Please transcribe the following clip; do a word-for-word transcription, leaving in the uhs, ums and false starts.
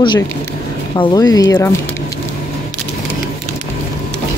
Алоэ вера.